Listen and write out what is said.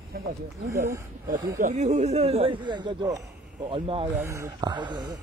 참고하세요. 진짜, 우리 진짜 저 얼마 양이.